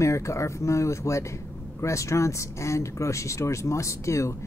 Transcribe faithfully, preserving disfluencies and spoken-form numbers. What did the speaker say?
America are familiar with what restaurants and grocery stores must do.